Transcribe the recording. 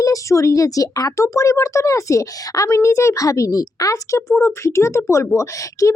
শরীরে যে এত পরিবর্তন আসে আমি নিজেই ভাবিনি। আজকে পুরো ভিডিওতে বলবো।